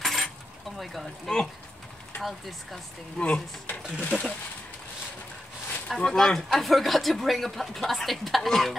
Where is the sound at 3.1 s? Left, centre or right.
Left.